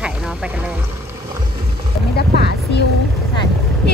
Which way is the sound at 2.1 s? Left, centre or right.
Left.